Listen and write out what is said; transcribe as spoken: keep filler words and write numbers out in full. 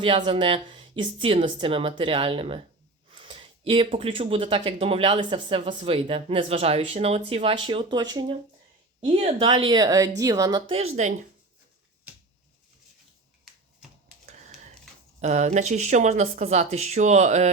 Пов'язане із цінностями матеріальними. І по ключу буде так, як домовлялися, все у вас вийде, незважаючи на оці ваші оточення. І далі діва на тиждень. Значить, що можна сказати? Що